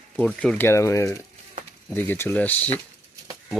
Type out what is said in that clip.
প্রচুর গ্রামের দিকে চলে আসছি।